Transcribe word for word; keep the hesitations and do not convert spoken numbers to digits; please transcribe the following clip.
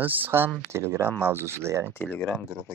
Ham Telegram mavzusida, ya'ni Telegram guruhi.